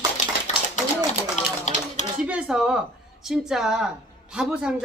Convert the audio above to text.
집에서 진짜 바보상자.